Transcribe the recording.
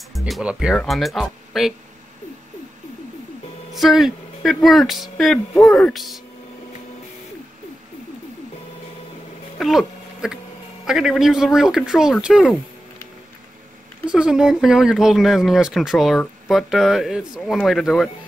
It will appear on the... Oh, wait. See? It works! It works! And look, I can even use the real controller, too! This isn't normally how you'd hold an SNES controller, but it's one way to do it.